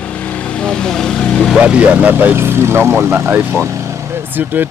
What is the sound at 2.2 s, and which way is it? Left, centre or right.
Speech, right.